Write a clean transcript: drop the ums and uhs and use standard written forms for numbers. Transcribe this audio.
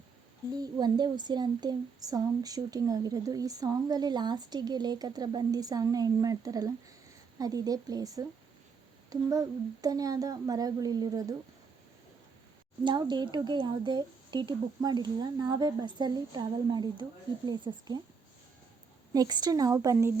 ಇಲ್ಲಿ ಒಂದೇ ಉಸಿರಂತೆ song shooting ಆಗಿರೋದು. ಈ ಸಾಂಗಲ್ಲಿ ಲಾಸ್ಟಿಗೆ ಲೇಕ್ ಹತ್ರ ಬಂದು ಸಾಂಗ್ನ ಎಂಡ್ ಮಾಡ್ತಾರಲ್ಲ, ಅದಿದೇ ಪ್ಲೇಸು. ತುಂಬ ಉದ್ದನೆಯಾದ ಮರಗಳಿಲ್ಲಿರೋದು. ನಾವು ಡೇ 2ಗೆ ಯಾವುದೇ TT book ಮಾಡಿರಲಿಲ್ಲ, ನಾವೇ ಬಸ್ಸಲ್ಲಿ ಟ್ರಾವೆಲ್ ಮಾಡಿದ್ದು ಈ ಪ್ಲೇಸಸ್ಗೆ. ನೆಕ್ಸ್ಟ್ ನಾವು ಬಂದಿದ್ದು.